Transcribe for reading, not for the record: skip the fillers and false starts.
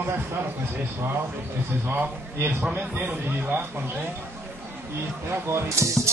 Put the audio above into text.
Conversando com esse pessoal, esses órgãos, e eles prometeram de ir lá com a gente, e até agora.